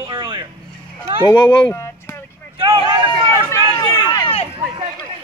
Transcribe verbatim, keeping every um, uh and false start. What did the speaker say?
Earlier. Whoa, whoa, whoa. Go, run to first, Matthew!